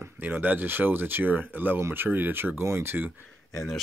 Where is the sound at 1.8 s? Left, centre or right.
Right.